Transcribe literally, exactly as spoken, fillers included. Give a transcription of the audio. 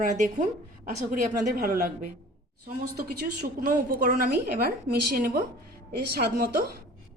আপনারা দেখুন, আশা করি আপনাদের ভালো লাগবে। সমস্ত কিছু শুকনো উপকরণ আমি এবার মিশিয়ে নেব। এই স্বাদ মতো।